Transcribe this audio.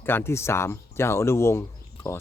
กาลที่ 3 เจ้าอนุวงศ์ก่อ